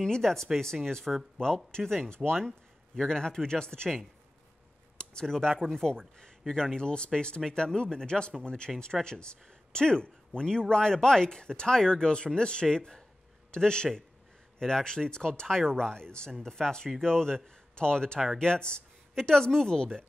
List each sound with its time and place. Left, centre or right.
0.0 s speech: centre
1.4 s speech: left
1.8 s speech: centre
3.0 s speech: centre
5.2 s a man's voice: centre